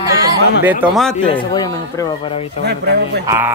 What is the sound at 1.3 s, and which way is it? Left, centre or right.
Speech, centre.